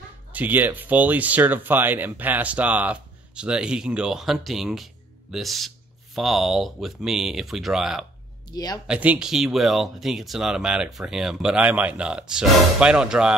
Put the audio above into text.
to get fully certified and passed off so that he can go hunting this fall with me if we draw out. Yep. I think he will. I think it's an automatic for him, but I might not. So if I don't draw